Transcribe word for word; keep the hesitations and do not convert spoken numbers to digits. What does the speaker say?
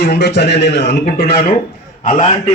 ఉండొచ్చు అని నేను అనుకుంటున్నాను. అలాంటి.